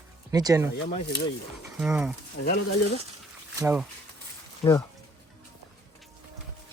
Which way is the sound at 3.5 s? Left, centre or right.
Centre.